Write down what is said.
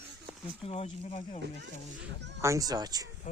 Göktürk ağacın bir gel bunu etrafını. Hangisi ağaç?